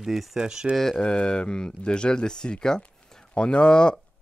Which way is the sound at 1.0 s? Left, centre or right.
Left.